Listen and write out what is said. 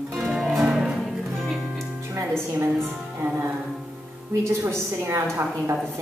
Tremendous humans, and we just were sitting around talking about the